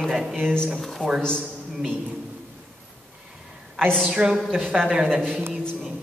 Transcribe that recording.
That is, of course, me. I stroke the feather that feeds me.